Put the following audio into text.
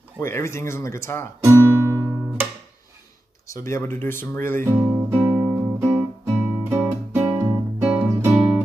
Where everything is on the guitar. So be able to do some really.